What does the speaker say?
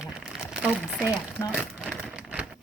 ต้มแซ่บเนาะ.